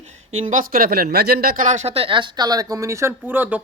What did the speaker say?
Inbox করে ফেলেন। Magenta colour সাথে অ্যাশ কালারের কম্বিনেশন, পুরো।